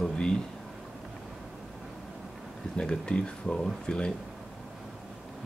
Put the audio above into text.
V is negative for field line.